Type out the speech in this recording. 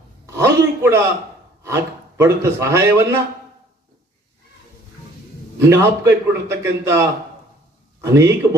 ಆದರೂ ಕೂಡ ಆ ಪಡೆದ ಸಹಾಯವನ್ನ ಜ್ಞಾಪಕ ಇಟ್ಕೊಂಡಿರ್ತಕ್ಕಂಥ ಅನೇಕ.